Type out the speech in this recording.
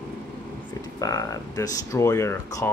55, Destroyer.